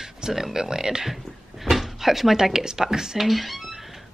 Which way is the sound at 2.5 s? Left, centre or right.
Right.